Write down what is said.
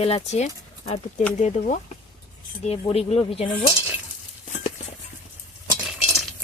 তেল আছে, আর একটু তেল দিয়ে দেবো, দিয়ে বড়িগুলো ভেজে নেবো।